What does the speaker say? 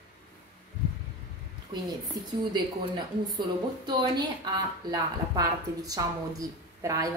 Quindi si chiude con un solo bottone, ha la parte diciamo di privacy.